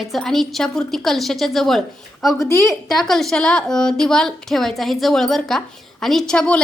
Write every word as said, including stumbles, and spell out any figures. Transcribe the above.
आणि इच्छापूर्ती कलशाच्या जवळ अगदी त्या कलशाला दिवा ठेवायचा आहे जवळ बरं का, आणि इच्छा बोलायची.